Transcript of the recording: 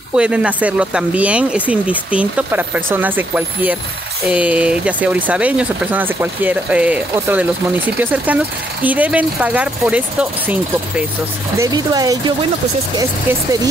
Pueden hacerlo también, es indistinto para personas de cualquier, ya sea orizabeños o personas de cualquier otro de los municipios cercanos, y deben pagar por esto 5 pesos. Debido a ello, bueno, pues es que este día